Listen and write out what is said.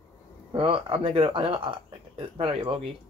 Well, I'm not gonna. I know it better be a bogey.